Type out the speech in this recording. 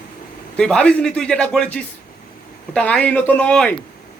তুই ভাবিস নি তুই যেটা করেছিস ওটা আইনত নয়।